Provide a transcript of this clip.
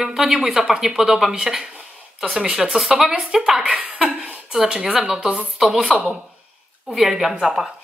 To nie mój zapach, nie podoba mi się. To sobie myślę, co z tobą jest nie tak? To znaczy nie ze mną, to z tą osobą. Uwielbiam zapach.